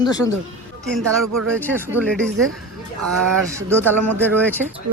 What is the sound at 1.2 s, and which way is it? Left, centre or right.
Speech, right.